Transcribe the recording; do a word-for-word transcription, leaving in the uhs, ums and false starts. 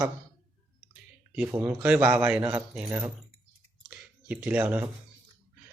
ครับ ที่ผมเคยว่าไว้นะครับนี่นะครับ คลิปที่แล้วนะครับ